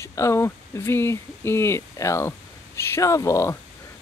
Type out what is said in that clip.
S-H-O-V-E-L, shovel.